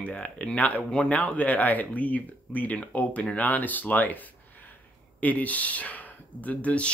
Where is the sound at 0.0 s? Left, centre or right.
Left.